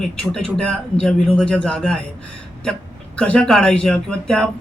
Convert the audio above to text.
छोट्या छोट्या ज्या विनोदाच्या जागा आहेत त्या कशा काढायच्या किंवा त्या.